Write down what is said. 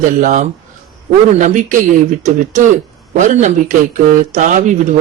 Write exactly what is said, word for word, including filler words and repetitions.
ஒரு நம்பிக்கையை விட்டுவிட்டு மறு நம்பிக்கைக்கு தாவி விடுவது.